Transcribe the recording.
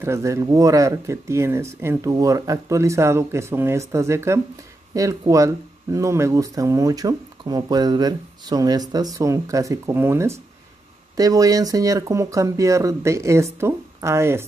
Del WordArt que tienes en tu Word actualizado, que son estas de acá, el cual no me gustan mucho. Como puedes ver, son estas, son casi comunes. Te voy a enseñar cómo cambiar de esto a esto.